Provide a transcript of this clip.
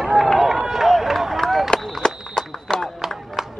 Good stop.